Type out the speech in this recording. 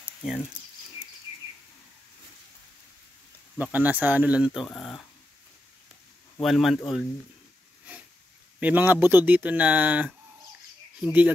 Yan. Baka nasa ano lang to, 1 month old. May mga buto dito na hindi.